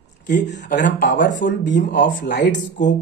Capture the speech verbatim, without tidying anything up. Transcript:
कि अगर हम powerful beam of lights को।